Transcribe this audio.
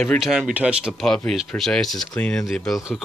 Every time we touch the puppies, Persaeus is cleaning the umbilical